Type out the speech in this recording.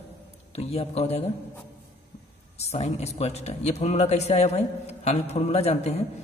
तो ये आपका हो जाएगा sine square theta. ये फॉर्मूला कैसे आया भाई, हम ये फॉर्मूला जानते हैं।